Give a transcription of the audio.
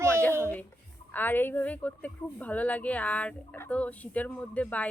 মজা হবে। আর এইভাবেই করতে খুব ভালো লাগে। আর এত শীতের মধ্যে বাইরে।